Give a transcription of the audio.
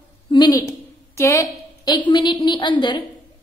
Minute, કે એક મિનિટની અંદર.